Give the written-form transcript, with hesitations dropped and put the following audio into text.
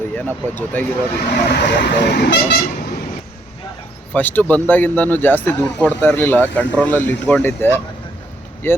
ಏನಪ್ಪ ಜೊತೆಗಿರೋರು ಹಿಂಗೆ ಮಾಡ್ತಾರೆ ಅಂತ ಹೇಳ್ಬಿಟ್ಟು. ಫಸ್ಟು ಬಂದಾಗಿಂದನೂ ಜಾಸ್ತಿ ದುಡ್ಡು ಕೊಡ್ತಾ ಇರಲಿಲ್ಲ, ಕಂಟ್ರೋಲಲ್ಲಿ ಇಟ್ಕೊಂಡಿದ್ದೆ.